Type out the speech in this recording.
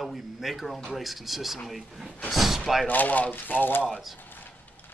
We make our own breaks consistently, despite all odds.